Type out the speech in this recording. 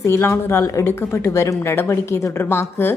செயலாளரால் எடுக்கப்பட்டு வரும் நடவடிக்கை தொடர்பாக